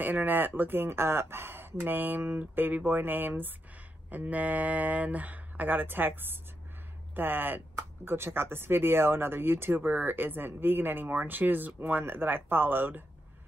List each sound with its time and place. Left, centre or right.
0.0 s speech: right